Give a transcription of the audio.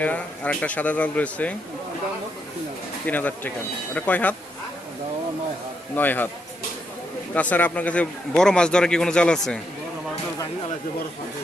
আর একটা সাদা জাল রয়েছে, 3000 টাকা। ওটা কয় হাত? 9 হাত। তাছাড়া আপনার কাছে বড় মাছ ধরা কি কোনো জাল আছে?